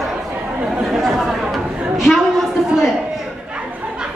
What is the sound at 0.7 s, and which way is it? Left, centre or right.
Chatter, centre.